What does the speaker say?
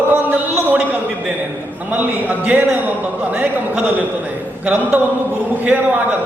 ಲೋಕವನ್ನೆಲ್ಲ ನೋಡಿ ಕಲ್ತಿದ್ದೇನೆ ಅಂತ. ನಮ್ಮಲ್ಲಿ ಅಧ್ಯಯನ ಎನ್ನುವಂಥದ್ದು ಅನೇಕ ಮುಖದಲ್ಲಿರ್ತದೆ. ಗ್ರಂಥವನ್ನು ಗುರುಮುಖೇನವಾಗಿ.